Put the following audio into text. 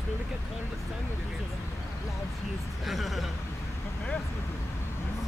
Lauf schießt.